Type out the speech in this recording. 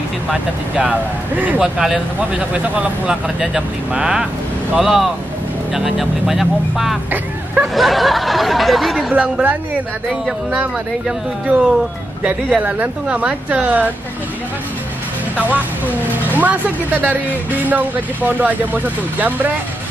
Bikin macet di jalan. Jadi buat kalian semua besok-besok kalau pulang kerja jam 5, tolong jangan jam 5-nya kompak. Jadi dibelang-belangin, ada yang jam 6, ada yang jam 7. Jadi jalanan tuh nggak macet. Jadinya kan kita waktu. Masa kita dari Binong ke Cipondoh aja mau 1 jam, Bre?